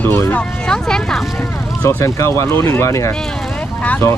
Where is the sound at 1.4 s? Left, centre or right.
Left.